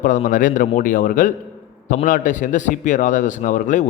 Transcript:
பிரதமர் நரேந்திர மோடி அவர்கள் தமிழ்நாட்டை சேர்ந்த சிபிஆர் ராதாகிருஷ்ணன் அவர்களை.